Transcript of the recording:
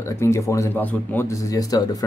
That means your phone is in fastboot mode. This is just a different